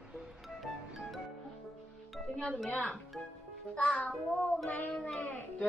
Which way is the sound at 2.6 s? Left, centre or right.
Centre.